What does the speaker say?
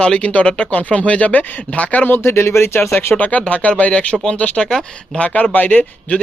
তাহলে কিন্তু অর্ডারটা কনফার্ম হয়ে যাবে। ঢাকার মধ্যে ডেলিভারি চার্জ 100 টাকা, ঢাকার বাইরে 150 টাকা। ঢাকার বাইরে যদি